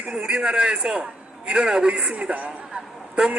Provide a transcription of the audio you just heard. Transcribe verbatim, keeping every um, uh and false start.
지금 우리나라에서 일어나고 있습니다. 너무.